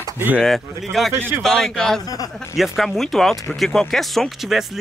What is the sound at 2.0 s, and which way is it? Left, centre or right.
Speech, left.